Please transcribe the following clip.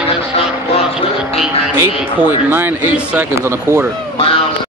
8.98 seconds on the quarter.